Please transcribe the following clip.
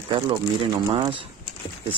Sacarlo, miren nomás.